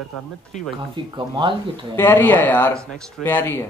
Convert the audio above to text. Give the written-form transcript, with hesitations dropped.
Car में 3x2 काफी कमाल की ट्रेन। प्यारी है यार, नेक्स्ट प्यारी है।